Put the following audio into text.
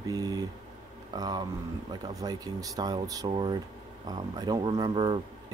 Be like a Viking styled sword. I don't remember.